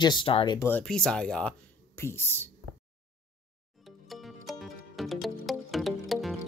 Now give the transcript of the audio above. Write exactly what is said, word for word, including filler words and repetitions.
Just started, but peace out, y'all. Peace.